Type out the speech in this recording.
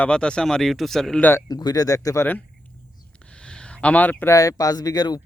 আবাদ আছে, আমার ইউটিউব চ্যানেলটা ঘুরে দেখতে পারেন। আমার প্রায় 5 বিঘার।